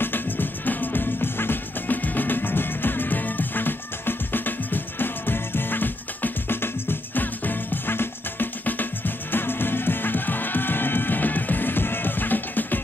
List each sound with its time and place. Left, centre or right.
0.0 s music: left